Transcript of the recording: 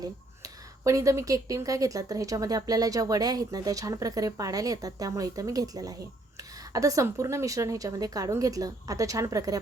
पण इथं मी केक टीन काय घेतला तर ह्याच्यामध्ये आपल्याला ज्या वड्या आहेत ना त्या छान प्रकारे पाडायला येतात, त्यामुळे इथं मी घेतलेलं आहे. आता संपूर्ण मिश्रण ह्याच्यामध्ये काढून घेतलं. आता छान प्रकारे.